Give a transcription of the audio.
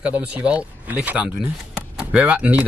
Ik ga dat misschien wel licht aan doen, hè. Wij weten niet.